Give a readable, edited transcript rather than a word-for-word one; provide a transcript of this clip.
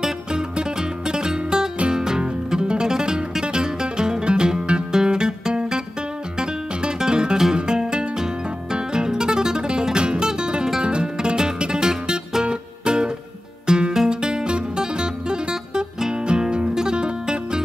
(no speech)